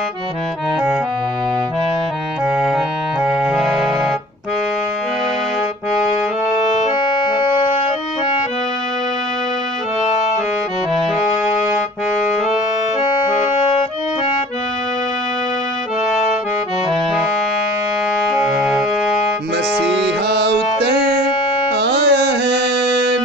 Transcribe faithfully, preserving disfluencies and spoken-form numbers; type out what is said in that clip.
मसीहा उतर आया है।